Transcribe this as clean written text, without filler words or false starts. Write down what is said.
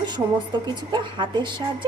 সমস্ত কিছুকে হাতের সাহায্যে।